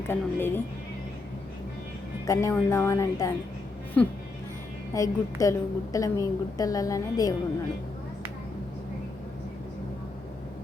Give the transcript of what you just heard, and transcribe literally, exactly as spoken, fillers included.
ఉండేది. అక్కడనే ఉందామని అంటాను. అవి గుట్టలు గుట్టల మీ గుట్టలలోనే దేవుడు ఉన్నాడు.